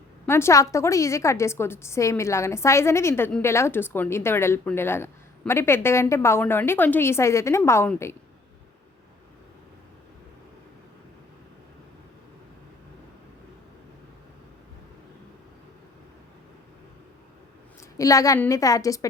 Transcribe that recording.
మనం చాక్తో కూడా ఈజీగా కట్ చేసుకోవచ్చు. సేమ్ ఇలాగనే సైజ్ అనేది ఇంత ఉండేలాగా చూసుకోండి, ఇంత వెడల్పు ఉండేలాగా. మరి పెద్దగా అంటే బాగుండవండి, కొంచెం ఈ సైజ్ అయితేనే బాగుంటాయి. ఇలాగ అన్నీ తయారు చేసి.